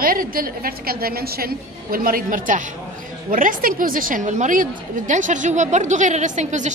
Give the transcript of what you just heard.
غير ال vertical dimension والمريض مرتاح، وال resting position والمريض بال denture جوا برضه غير ال resting position.